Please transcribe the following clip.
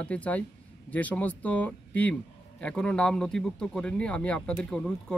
চাই, যে সমস্ত টিম এখনও নাম নথিভুক্ত করেননি, আমি আপনাদেরকে অনুরোধ।